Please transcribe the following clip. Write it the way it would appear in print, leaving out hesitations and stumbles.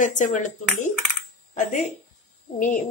വെച്ച വെളുത്തുള്ളി അത്.